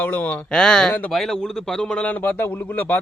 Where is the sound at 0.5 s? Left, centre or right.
Centre.